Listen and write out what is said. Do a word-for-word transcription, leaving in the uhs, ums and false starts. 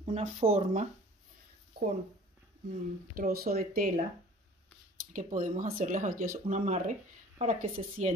Una forma con un trozo de tela que podemos hacerles un amarre para que se sienta.